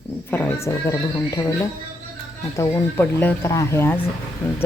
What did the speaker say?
फराळीचं वगैरे भरून ठेवलं. आता ऊन पडलं तर आहे आज.